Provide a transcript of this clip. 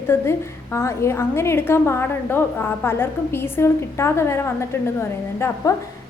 എടുത്തത്, അങ്ങനെ എടുക്കാൻ പാടുണ്ടോ, പലർക്കും പീസുകൾ കിട്ടാതെ വരെ വന്നിട്ടുണ്ടെന്ന് പറയുന്നുണ്ട്. അപ്പോൾ.